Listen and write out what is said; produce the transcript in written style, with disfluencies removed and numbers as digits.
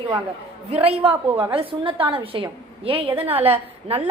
செய்வாங்க, விரைவா போவாங்க. அது சுன்னத்தான விஷயம். ஏன், எதனால? நல்ல